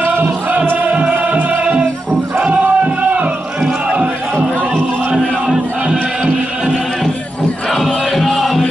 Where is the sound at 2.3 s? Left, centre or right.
Right.